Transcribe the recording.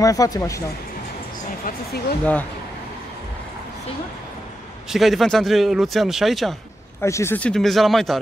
Mai în față e mașina. Mai în față, sigur? Da. Sigur? Știi care e diferența între Luțern și aici? Aici se simte umezeala mai tare.